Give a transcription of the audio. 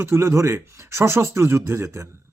তুলে ধরে সশস্ত্র যুদ্ধে যেতেন।